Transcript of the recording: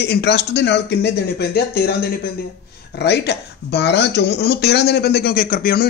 انٹرسٹ دے نال کنے دینے پیندے آ؟ 13 دینے پیندے آ، رائٹ؟ 12 چوں اوہنوں 13 دینے پیندے، کیونکہ 1 روپیہ اوہنوں۔